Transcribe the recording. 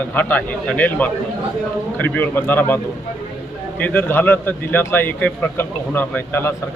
घाट आहे, टनेल मार्फत खरबीवर बंधारा बांधून ते जर झालं तर जिल्ह्यातला एकही प्रकल्प होणार नाही. त्याला सरकार.